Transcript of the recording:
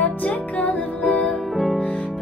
Skeptical of love.